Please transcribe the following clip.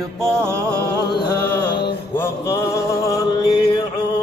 طه وقال.